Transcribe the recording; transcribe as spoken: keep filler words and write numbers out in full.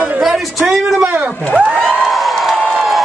The greatest team in America.